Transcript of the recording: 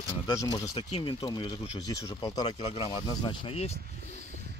Она даже можно с таким винтом ее закручивать. Здесь уже 1,5 килограмма однозначно есть.